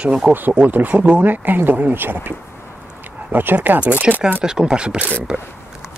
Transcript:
Sono corso oltre il furgone e il drone non c'era più. L'ho cercato, l'ho cercato, è scomparso per sempre.